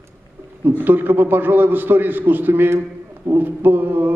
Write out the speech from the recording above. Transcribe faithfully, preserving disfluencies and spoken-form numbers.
Только мы, пожалуй, в истории искусства имеем.